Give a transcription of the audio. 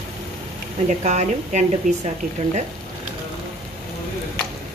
അതിന്റെ കാലും 2 പീസാക്കിയിട്ടുണ്ട്.